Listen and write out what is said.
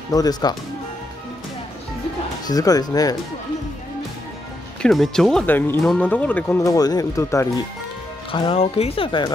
どうですか？静かですね。昨日めっちゃ多かったよ。いろんなところでこんなところでね、歌ったり。カラオケ居酒屋。